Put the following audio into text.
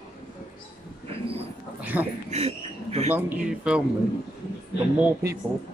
The longer you film me, the more people